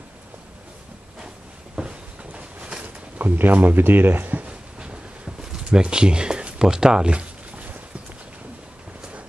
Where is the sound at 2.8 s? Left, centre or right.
Right.